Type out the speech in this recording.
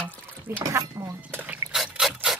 វាខាប់ហ្មង។